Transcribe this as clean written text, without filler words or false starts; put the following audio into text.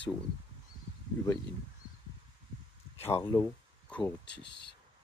Über ihn. Carlo Curtis.